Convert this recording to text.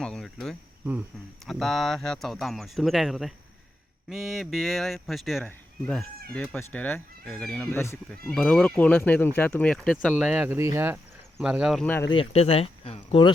मागून घेतलोय. आता ह्या चौथा अमावस्या. तुम्ही काय करताय? मी BA first year आहे. BA first year आहे, गडहिंग्लजमध्ये शिकतोय. बरोबर, कोणच नाही तुमच्या, तुम्ही एकटेच चाललाय अगदी ह्या मार्गावरनं, अगदी एकटेच आहे. कोणच.